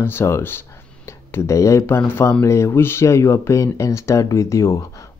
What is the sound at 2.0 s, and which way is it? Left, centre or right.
Speech, left.